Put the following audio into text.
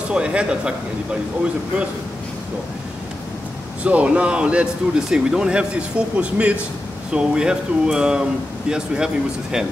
Saw a hand attacking anybody. It's always a person. So now let's do this thing. We don't have these focus mitts, so we have to. He has to help me with his hand.